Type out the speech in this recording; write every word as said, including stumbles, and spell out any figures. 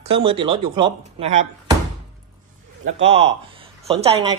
เครื่องมือติดรถอยู่ครบนะครับ แล้วก็สนใจไง